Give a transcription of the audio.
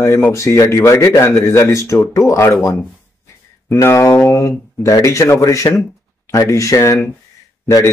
MOVC are divided and the result is stored to R1. Now the addition operation, addition, that is